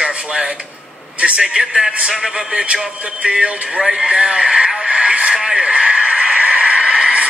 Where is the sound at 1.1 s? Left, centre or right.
Right.